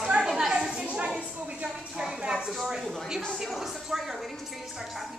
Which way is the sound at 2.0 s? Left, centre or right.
Centre.